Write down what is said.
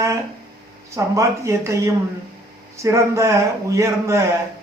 சம்பாத்தியத்தையும் சிறந்த உயர்ந்த.